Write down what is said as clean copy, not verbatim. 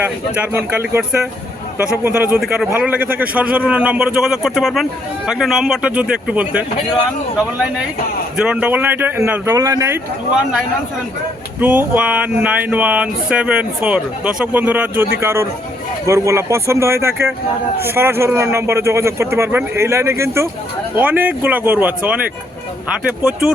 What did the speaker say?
4 মন কালি করছে। দর্শক বন্ধুরা, যদি কারো ভালো লেগে থাকে সরাসরি ওনার নম্বরে যোগাযোগ করতে পারবেন। আপনার নম্বরটা যদি একটু বলতে। 01998। 0199 না 998। 219174। 219174। দর্শক বন্ধুরা, যদি কারোর গরুগুলা পছন্দ হয়ে থাকে সরাসরি ওনার নম্বরে যোগাযোগ করতে পারবেন। এই লাইনে কিন্তু অনেকগুলা গরু আছে, অনেক হাটে প্রচুর।